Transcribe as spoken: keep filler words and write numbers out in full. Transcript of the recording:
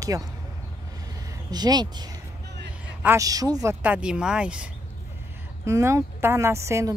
Aqui, ó. Gente, a chuva tá demais. Não tá nascendo.